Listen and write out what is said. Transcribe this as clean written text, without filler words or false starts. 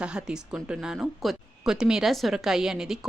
సహా తీసుకుంటున్నాను. కొత్తిమీర, సొరకాయ అనేది.